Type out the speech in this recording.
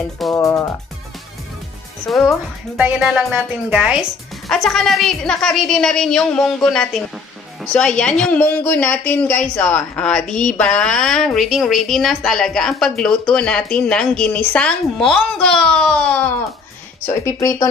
Yan po. So, hintayin na lang natin guys. At saka naka-ready na rin yung munggo natin. So, ayan yung munggo natin guys. Oh, diba? Ready, ready na talaga ang pagluto natin ng ginisang munggo. So, ipiprito